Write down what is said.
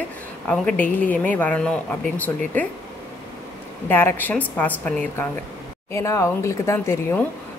அவங்க டெய்லியுமே வரணும் அப்படின்னு சொல்லிட்டு டைரக்ஷன்ஸ் பாஸ் பண்ணியிருக்காங்க. ஏன்னா அவங்களுக்கு தான் தெரியும்.